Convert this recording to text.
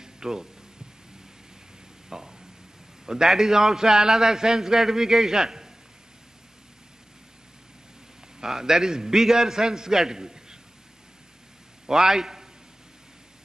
Truth. Oh. That is also another sense gratification. That is bigger sense gratification. Why?